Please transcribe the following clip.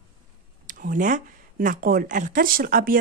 هنا نقول القرش الأبيض.